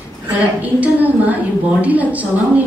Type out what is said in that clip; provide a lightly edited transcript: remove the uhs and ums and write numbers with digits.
तर इन्टरनलमा यो बडीलाई चलाउने।